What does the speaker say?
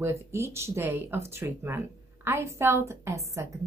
With each day of treatment, I felt a